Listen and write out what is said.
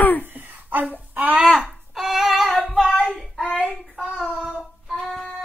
My ankle.